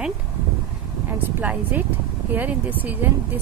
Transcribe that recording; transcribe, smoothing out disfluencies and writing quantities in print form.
And splice it here in this region.